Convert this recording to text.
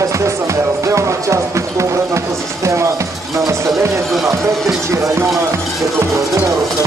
Те са неразделна част от обредната система на населението на Петрич и района, като града.